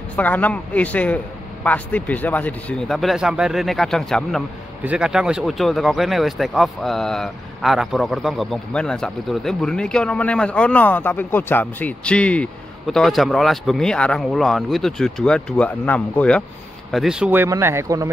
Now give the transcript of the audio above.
5.30 isih pasti bisnya masih di sini. Tapi lek sampai rene kadang jam 6, bisa kadang wis ucul teko kene, wis take off arah Purwokerto, Gombong, Bemen lan sak piturute. Mburine iki ono meneh, Mas? Ono, tapi engko jam 1 utawa jam 12 bengi arah ngulon kuwi 7226 kok ya. Dadi suwe meneh ekonomi.